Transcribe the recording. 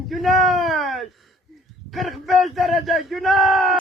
Güneş! 45 derece güneş!